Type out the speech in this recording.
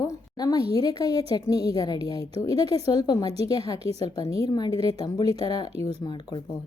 ನಮ್ಮ ಹೀರೆಕಾಯಿಯ ಚಟ್ನಿ ಈಗ ರೆಡಿ ಆಯಿತು. ಇದಕ್ಕೆ ಸ್ವಲ್ಪ ಮಜ್ಜಿಗೆ ಹಾಕಿ ಸ್ವಲ್ಪ ನೀರು ಮಾಡಿದರೆ ತಂಬುಳಿ ಥರ ಯೂಸ್ ಮಾಡ್ಕೊಳ್ಬಹುದು.